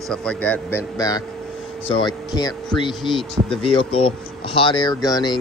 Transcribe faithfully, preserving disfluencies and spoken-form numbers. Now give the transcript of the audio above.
Stuff like that bent back. So I can't preheat the vehicle. Hot air gunning.